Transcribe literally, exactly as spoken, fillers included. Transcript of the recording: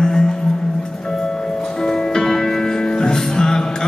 But if I